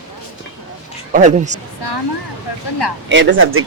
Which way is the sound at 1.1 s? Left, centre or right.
Centre.